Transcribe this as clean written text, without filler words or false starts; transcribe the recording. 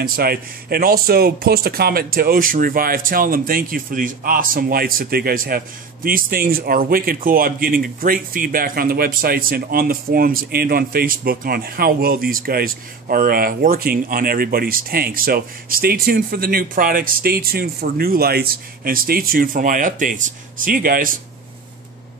Side, and also post a comment to Ocean Revive telling them thank you for these awesome lights that they guys have. These things are wicked cool. I'm getting a great feedback on the websites and on the forums and on Facebook on how well these guys are working on everybody's tank. So stay tuned for the new products, stay tuned for new lights, and stay tuned for my updates. See you guys.